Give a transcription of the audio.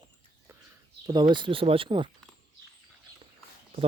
Подобається тобі собачка, Марк?